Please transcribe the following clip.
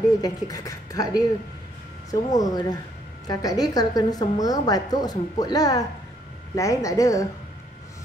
Dia, jangkit kat kakak dia. Semua dah. Kakak dia kalau kena sema, batuk, semput lah. Lain tak ada.